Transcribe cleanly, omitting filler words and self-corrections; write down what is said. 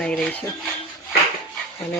રહી છું. અને.